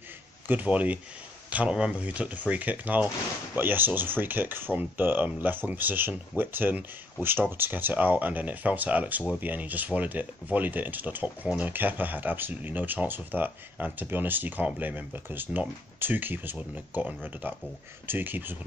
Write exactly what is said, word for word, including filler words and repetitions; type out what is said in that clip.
Good volley. Cannot remember who took the free kick now, but yes, it was a free kick from the um, left wing position, whipped in. We struggled to get it out, and then it fell to Alex Iwobi, and he just volleyed it, volleyed it into the top corner. Kepa had absolutely no chance with that, and to be honest, you can't blame him because not two keepers wouldn't have gotten rid of that ball. Two keepers wouldn't.